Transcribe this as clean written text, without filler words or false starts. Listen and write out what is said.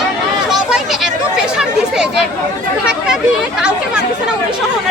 সবাইকে এত প্রেশার দিছে যে ধাক্কা দিয়ে কাউকে মারতেছে না, উনি সহ।